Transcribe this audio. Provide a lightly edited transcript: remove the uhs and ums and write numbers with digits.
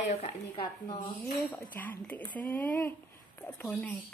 Ya gak nyikatno. Kok cantik sih. Kayak boneka.